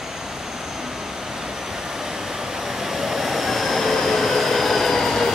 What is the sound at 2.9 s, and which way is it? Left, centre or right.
Train, centre.